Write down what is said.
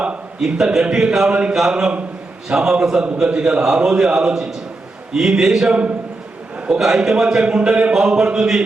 ఇంత గట్టిగా కావడానికి కారణం శ్యామాప్రసాద్ ముఖర్జీ గారు ఆ రోజే ఆలోచించి ఈ దేశం ఒక ఐకమత్యంగా ఉంటేనే బాగుపడుతుంది.